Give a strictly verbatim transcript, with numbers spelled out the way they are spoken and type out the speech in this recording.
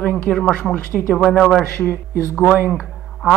Irma Šmulkštytė whenever she is going.